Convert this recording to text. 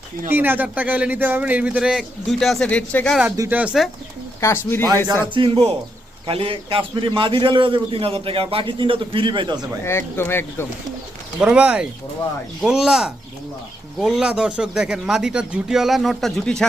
3000 টাকা হলে নিতে পারবেন। এর ভিতরে দুইটা আছে রেড চেকার আর দুইটা আছে কাশ্মীরি ভাই, যারা রেসার। চিনবো খালি কাশ্মীরি মাদিরা লয়ে যাবো 3000 টাকা, বাকি তিনটা তো ফ্রি পাইতাছে ভাই। একদম একদম। বড় ভাই, বড় ভাই, গোল্লা। গোল্লা। গোল্লা দর্শক দেখেন, মাদিটা ঝুটিওয়ালা, নটটা ঝুটি ছাড়া।